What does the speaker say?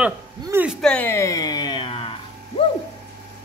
Mystère. Woo!